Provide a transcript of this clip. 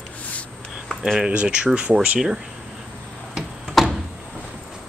And it is a true four-seater.